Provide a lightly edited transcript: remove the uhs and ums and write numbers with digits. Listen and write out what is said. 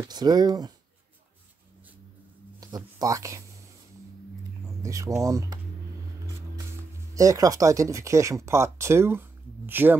Through to the back of this one. Aircraft Identification Part 2, German.